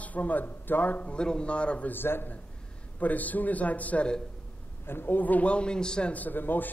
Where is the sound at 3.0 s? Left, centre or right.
Left.